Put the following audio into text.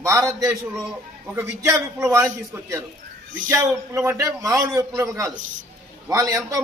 భారతదేశంలో ఒక విద్యా విప్లవాన్ని తీసుకొచ్చారు. విద్యా విప్లవం అంటే మామూలు విప్లవం కాదు. వాళ్ళు ఎంతో.